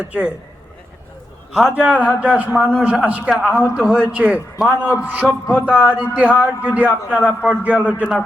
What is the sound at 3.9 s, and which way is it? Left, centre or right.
A man's voice, centre.